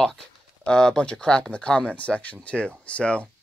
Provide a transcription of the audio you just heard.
A bunch of crap in the comment section too. So.